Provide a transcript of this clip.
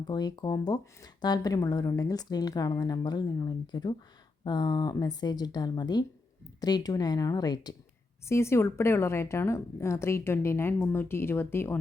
അപ്പോൾ ഈ കോംബോ താല്പര്യമുള്ളവരുണ്ടെങ്കിൽ സ്ക്രീനിൽ കാണുന്ന നമ്പറിൽ നിങ്ങൾ എനിക്കൊരു മെസ്സേജ് ഇട്ടാൽ മതി. 329 ആണ് റേറ്റ്. CC ഉൾപ്പെടെയുള്ള റേറ്റാണ് 329, 329.